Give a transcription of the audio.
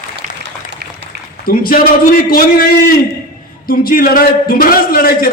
तुमच्या बाजूने कोणी नाही, तुमची लढाई तुम्हालाच लढायची.